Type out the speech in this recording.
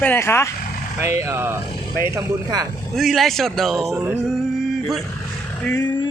ไปไหนคะ ไปทำบุญค่ะ เอ้ยไลฟ์สดเหรอ ไลฟ์สดไลฟ์สด อื้อ